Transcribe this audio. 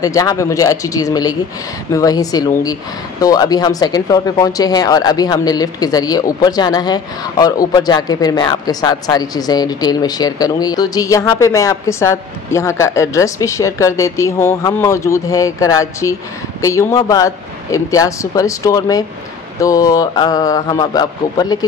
जहाँ पे मुझे अच्छी चीज़ मिलेगी मैं वहीं से लूँगी। तो अभी हम सेकंड फ्लोर पे पहुँचे हैं और अभी हमने लिफ्ट के ज़रिए ऊपर जाना है और ऊपर जाके फिर मैं आपके साथ सारी चीज़ें डिटेल में शेयर करूँगी। तो जी यहाँ पे मैं आपके साथ यहाँ का एड्रेस भी शेयर कर देती हूँ। हम मौजूद है कराची कयूमाबाद इम्तियाज़ सुपर स्टोर में। तो हम अब आपको ऊपर लेके।